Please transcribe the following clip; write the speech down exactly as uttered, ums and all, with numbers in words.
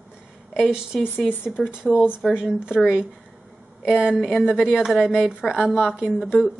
H T C Super Tools version three. And in the video that I made for unlocking the boot